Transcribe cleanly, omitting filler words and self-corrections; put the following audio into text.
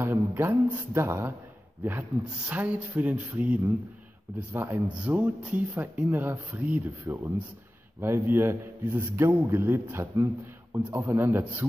Waren ganz da, wir hatten Zeit für den Frieden und es war ein so tiefer innerer Friede für uns, weil wir dieses Go gelebt hatten, uns aufeinander zu.